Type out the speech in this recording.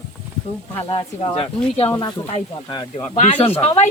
খুব ভালো আছি বাবা, তুমি কেমন আছো তাই বল। হ্যাঁ, ভীষণ ভালো। বাড়ির সবাই।